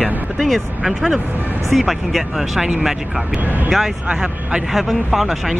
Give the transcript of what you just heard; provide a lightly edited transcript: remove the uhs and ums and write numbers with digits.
The thing is, I'm trying to see if I can get a shiny Magikarp. Guys, I haven't found a shiny